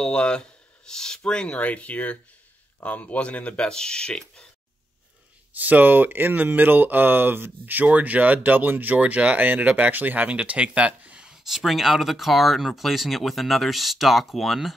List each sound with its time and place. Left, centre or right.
0.0 s speech: centre
5.5 s speech: right
11.2 s speech: centre